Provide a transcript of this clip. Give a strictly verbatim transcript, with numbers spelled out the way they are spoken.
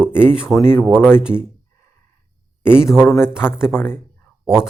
এই শনির বলয়টি এই ধরনের থাকতে পারে।